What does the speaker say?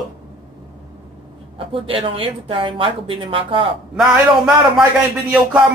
I put that on everything. Michael been in my car. Nah, it don't matter. Mike ain't been in your car.